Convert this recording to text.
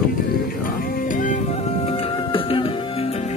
Çok güzel ya.